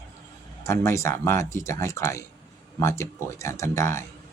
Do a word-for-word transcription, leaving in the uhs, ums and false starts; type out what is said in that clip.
ท่านไม่สามารถที่จะให้ใครมาเจ็บป่วยแทนท่านได้